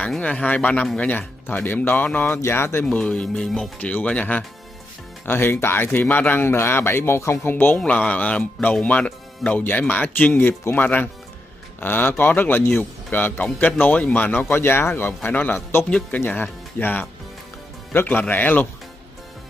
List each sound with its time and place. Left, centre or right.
0.2 s speech: centre; by 2.8 s left
2.8 s speech: centre
5.2 s speech: left
7.5 s speech: left
7.8 s speech: centre